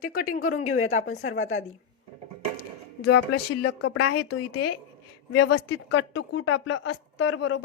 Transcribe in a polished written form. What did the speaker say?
ते कटिंग करून घेऊयात आपण. सर्वात आधी जो आपला शिल्लक कपडा आहे तो इथे व्यवस्थित कट टू कूट आपलं अस्तर बरोबर.